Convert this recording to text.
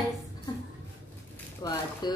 One, two.